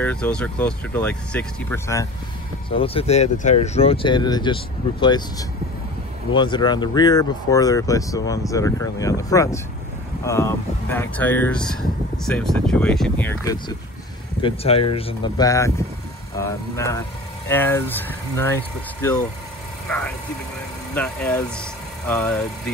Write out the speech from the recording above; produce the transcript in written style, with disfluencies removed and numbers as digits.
Those are closer to like 60%. So it looks like they had the tires rotated. They just replaced the ones that are on the rear before they replaced the ones that are currently on the front. Back tires, same situation here. Good tires in the back. Not as nice, but still not as